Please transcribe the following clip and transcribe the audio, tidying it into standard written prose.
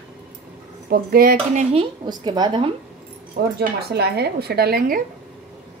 पक गया कि नहीं, उसके बाद हम और जो मसाला है उसे डालेंगे।